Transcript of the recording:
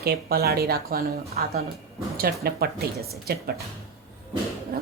કે પલાળી રાખવાનું. આ તો ઝટને પટ થઈ જશે, ઝટપટ.